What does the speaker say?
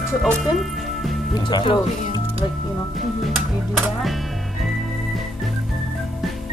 To open and to close. Like, you do that.